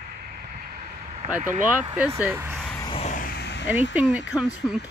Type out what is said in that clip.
By the law of physics, anything that comes from